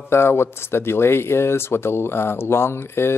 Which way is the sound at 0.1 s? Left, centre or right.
Left.